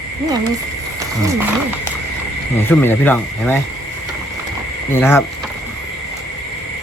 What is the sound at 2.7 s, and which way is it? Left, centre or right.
Speech, centre.